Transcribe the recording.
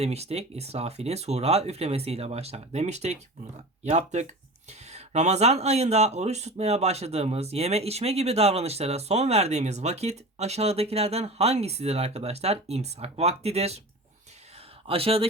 Demiştik. İsrafil'in sura üflemesiyle başlar demiştik. Bunu da yaptık. Ramazan ayında oruç tutmaya başladığımız, yeme içme gibi davranışlara son verdiğimiz vakit aşağıdakilerden hangisidir arkadaşlar? İmsak vaktidir. Aşağıdaki